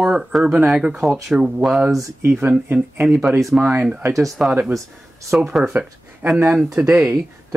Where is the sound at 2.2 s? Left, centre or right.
Right.